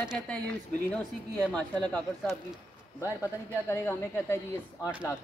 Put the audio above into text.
कहता है ये बलेनो उसी की है माशाल्लाह काकड़ साहब की, बाहर पता नहीं क्या करेगा, हमें कहता है जी ये 8 लाख।